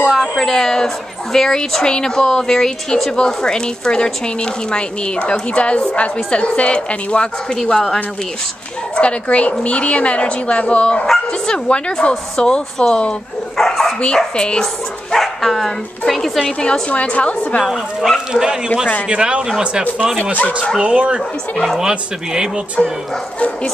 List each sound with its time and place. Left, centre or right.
0.4 s a woman's voice: centre
8.9 s a woman's voice: left; by 13.9 s centre
14.0 s a woman's voice: centre
15.1 s a woman's voice: centre; by 17.6 s left
17.6 s speech: centre
20.8 s speech: right
22.8 s a woman's voice: centre